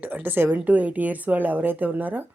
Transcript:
అంటే 7 to 8 years వాళ్ళు ఎవరైతే ఉన్నారో.